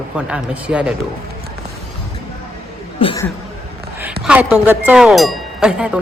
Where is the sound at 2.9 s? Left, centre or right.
Centre.